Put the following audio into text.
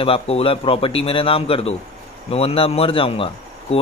बाप को बोला प्रॉपर्टी मेरे नाम कर दो, मैं वरना मर जाऊंगा।